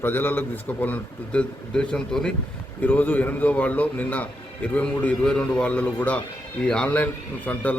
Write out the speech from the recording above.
ప్రజలలోకి తీసుకుపోవాలనే ఉద్దేశంతో ఈరోజు 8వ వార్డులో, నిన్న 23, 22 వార్డులలో కూడా ఈ ఆన్లైన్ సెంటర్.